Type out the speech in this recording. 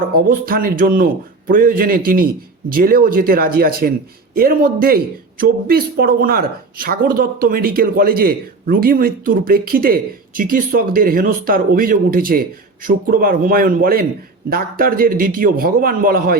অবস্থানের জন্য প্রয়োজনে তিনি জেলেও যেতে রাজি আছেন। এর মধ্যেই 24 পরগনার সাগর দত্ত মেডিকেল কলেজে রোগী মৃত্যুর প্রেক্ষিতে চিকিৎসকদের হেনস্থার অভিযোগ উঠেছে। শুক্রবার হুমায়ুন বলেন, ডাক্তারদের দ্বিতীয় ভগবান বলা হয়।